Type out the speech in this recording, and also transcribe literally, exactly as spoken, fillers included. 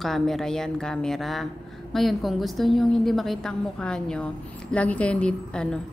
Camera yan, camera. Ngayon, kung gusto nyo hindi makita ang mukha nyo, lagi kayong di, ano,